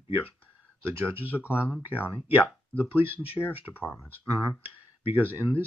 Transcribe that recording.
Yes. The judges of Clallam County. Yeah. The police and sheriff's departments. Mm-hmm. Because in this